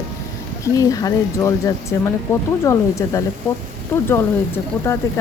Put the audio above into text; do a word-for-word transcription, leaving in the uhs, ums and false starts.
কি হারে জল যাচ্ছে, মানে কত জল হয়েছে তাহলে, কত জল হয়েছে, কোথা থেকে।